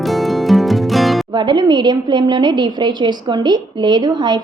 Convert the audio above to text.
వడలు మీడియం ఫ్లేమ్లోనే deep fry చేసుకోండి, లేదు హై.